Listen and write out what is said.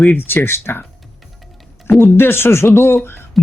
চেষ্টা। উদ্দেশ্য শুধু।